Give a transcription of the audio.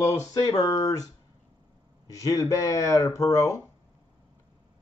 Sabres, Gilbert Perreault.